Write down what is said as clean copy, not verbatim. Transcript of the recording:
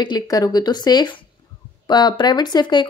Click करोगे तो safe private safe का एक।